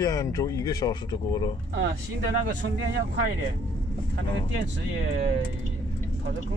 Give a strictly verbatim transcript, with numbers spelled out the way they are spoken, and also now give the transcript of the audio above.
电就一个小时就过了。嗯，新的那个充电要快一点，它那个电池也跑的。